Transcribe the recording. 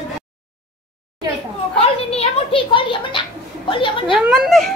खोल नहीं, ये मुट्ठी खोल, ये मुन्ना खोल, ये मुन्ना।